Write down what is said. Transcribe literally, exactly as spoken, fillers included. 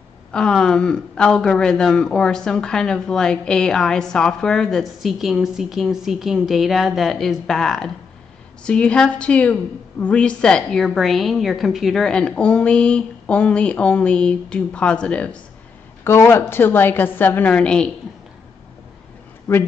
um, algorithm or some kind of like A I software that's seeking, seeking, seeking data that is bad. So you have to reset your brain, your computer, and only, only, only do positives. Go up to like a seven or an eight.